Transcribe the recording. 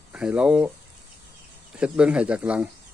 ให้เลาเฮ็ดเบิ่งให้จากหลัง